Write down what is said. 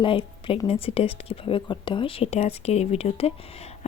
Life pregnancy test কীভাবে করতে হয় সেটা আজকের এই ভিডিওতে।